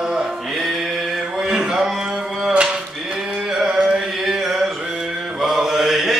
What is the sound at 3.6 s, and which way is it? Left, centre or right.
Carnatic music, centre.